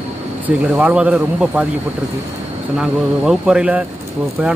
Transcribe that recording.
So எங்களுடைய வாழ்வாதாரம் ரொம்ப பாதிக்கப்பட்டிருக்கு. ஸோ நாங்கள் வகுப்பறையில்.